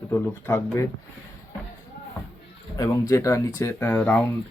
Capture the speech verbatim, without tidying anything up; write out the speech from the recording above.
দুটো লুপ থাকবে এবং যেটা নিচে রাউন্ড।